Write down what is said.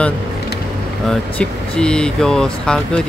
직지교 사거리.